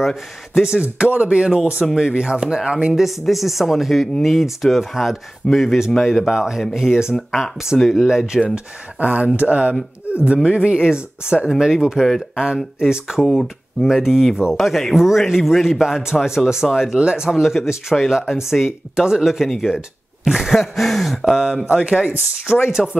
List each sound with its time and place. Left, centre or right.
0.0 s speech: centre
0.9 s speech: right
2.9 s a man's voice: centre
7.8 s a man's voice: centre
9.0 s speech: right
13.2 s speech: centre
13.8 s speech: centre
14.5 s a man's voice: centre
16.9 s speech: centre
17.3 s a man's voice: centre
21.6 s speech: right
22.8 s a man's voice: centre